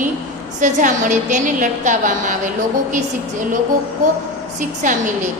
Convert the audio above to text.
સજા મળે, તેને લટકાવવામાં આવે. लोगों को શિક્ષા મિલે.